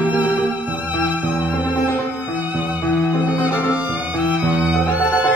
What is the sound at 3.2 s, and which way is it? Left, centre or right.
Music, right.